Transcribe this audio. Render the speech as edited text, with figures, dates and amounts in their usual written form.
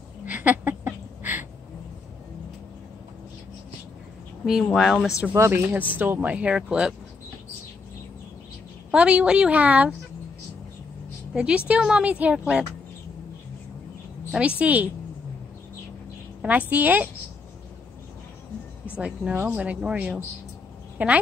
Meanwhile, Mr. Bubbie has stole my hair clip. Bubbie, what do you have? Did you steal Mommy's hair clip? Let me see. Can I see it? He's like, no, I'm going to ignore you. Can I